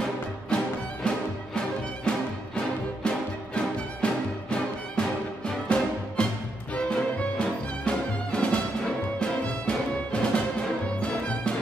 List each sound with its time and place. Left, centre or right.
0.5 s music: centre
2.0 s music: centre